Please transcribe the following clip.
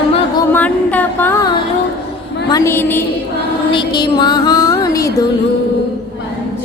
మగు మండపాలు మణినికి మహానిధులు.